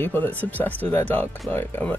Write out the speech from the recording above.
People that's obsessed with their dog. Like, I'm